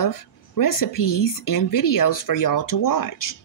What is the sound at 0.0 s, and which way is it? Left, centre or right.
Speech, left.